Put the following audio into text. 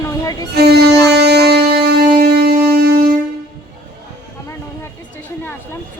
নৈহাটি স্টেশনে আসলাম।